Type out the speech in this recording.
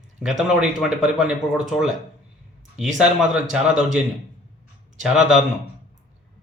గతంలో కూడా ఇటువంటి పరిపాలన ఎప్పుడు కూడా చూడలే. ఈసారి మాత్రం చాలా దౌర్జన్యం, చాలా దారుణం.